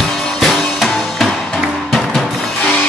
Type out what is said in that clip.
(no speech)